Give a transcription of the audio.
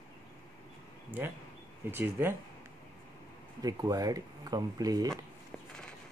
Yeah, which is the required complete.